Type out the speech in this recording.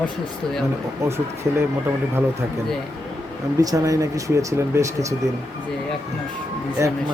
অসুস্থ। মানে ওষুধ খেলে মোটামুটি ভালো থাকেন। যে। বিছানায় নাকি শুয়েছিলেন বেশ কিছুদিন? যে এক মাস। এক।